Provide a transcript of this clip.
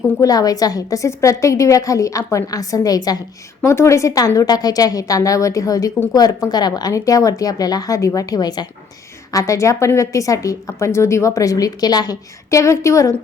कुंकू लावायचं आहे. तसेच प्रत्येक दिव्याखाली आपण आसन द्यायचं आहे. मग थोडेसे तांदूळ टाकायचे आहे. तांदळावरती हळदी कुंकू अर्पण करावं आणि त्यावरती आपल्याला हा दिवा ठेवायचा आहे. आता ज्या पण व्यक्तीसाठी आपण जो दिवा प्रज्वलित केला आहे त्या व्यक्तीवरून.